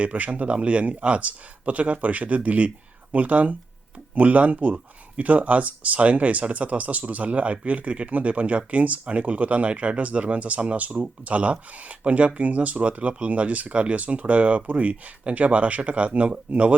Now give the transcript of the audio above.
प्रशांत दामले यांनी आज पत्रकार परिषदेत दिली. मुल्लानपूर इथं आज सायंकाळी 7:30 वाजता सुरू झालेल्या IPL क्रिकेटमध्ये पंजाब किंग्ज आणि कोलकाता नाईट रायडर्स दरम्यानचा सामना सुरू झाला. पंजाब किंग्जनं सुरुवातीला फलंदाजी स्वीकारली असून थोड्या वेळापूर्वी त्यांच्या 12 षटकात 90.